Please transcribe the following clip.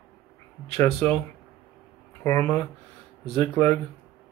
Chesil, Hormah, Ziklag,